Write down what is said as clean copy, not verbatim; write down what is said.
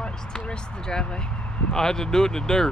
Marks to the rest of the driveway. I had to do it in the dirt.